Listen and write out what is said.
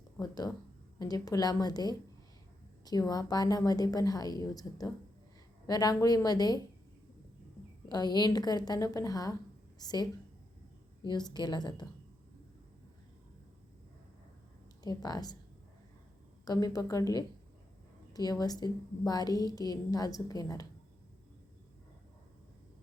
होतो, म्हणजे फुलामध्ये किंवा पानामध्ये पण हा यूज होतो. रांगोळीमध्ये एंड करताना पण हा सेप यूज केला जातो. हे पास कमी पकडले की व्यवस्थित बारीक नाजूक येणार.